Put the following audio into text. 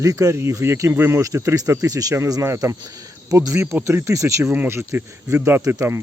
Лікарів, яким ви можете 300 тисяч, я не знаю, там по 2, по 3 тисячі ви можете віддати там.